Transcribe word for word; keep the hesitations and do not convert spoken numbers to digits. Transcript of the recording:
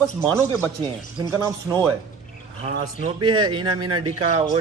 बस मानो के बच्चे हैं जिनका नाम स्नो है। हाँ, स्नो भी है, ईना मीना डिका और।